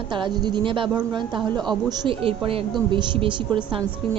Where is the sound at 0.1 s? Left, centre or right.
Centre.